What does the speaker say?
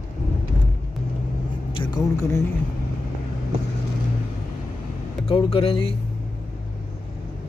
Checkout करें जी, checkout करें जी।